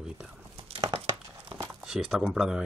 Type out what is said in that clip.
Vita. Sí, está comprado.